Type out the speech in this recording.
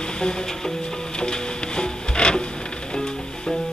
(no speech)